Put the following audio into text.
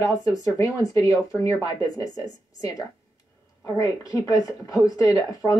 Also surveillance video from nearby businesses. Sandra. All right, keep us posted from